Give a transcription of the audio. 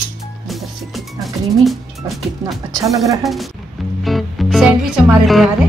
अंदर से कितना क्रीमी और कितना अच्छा लग रहा है। सैंडविच हमारे तैयार है।